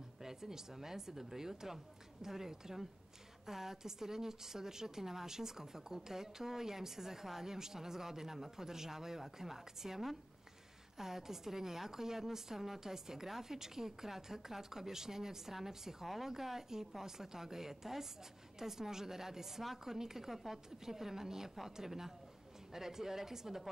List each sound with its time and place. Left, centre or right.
0.2 s a woman's voice: centre